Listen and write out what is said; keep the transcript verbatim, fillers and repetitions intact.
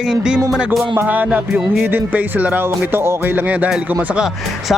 Hindi mo man nagawang mahanap yung hidden face sa larawang ito, okay lang yan dahil kumasa ka sa